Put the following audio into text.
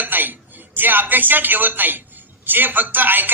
नाही, जे अपेक्षा ठेवत नाही, जे फक्त ऐका.